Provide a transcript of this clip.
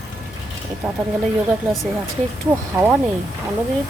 এই পাপান গেল যোগা ক্লাসে। আজকে একটু হাওয়া নেই, অন্যদিন।